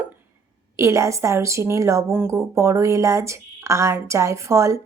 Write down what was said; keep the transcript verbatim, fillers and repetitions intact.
এলাচ, দারুচিনি, লবঙ্গ, বড় এলাচ আর জায়ফল।